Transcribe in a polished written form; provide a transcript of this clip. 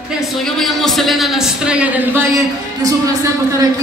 Eso, yo me llamo Selena, la estrella del Valle. Es un placer estar aquí.